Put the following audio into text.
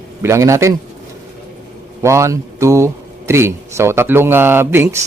Bilangin natin. 1, 2, 3. So, tatlong blinks.